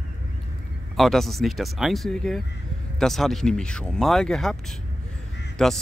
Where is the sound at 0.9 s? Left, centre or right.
Centre.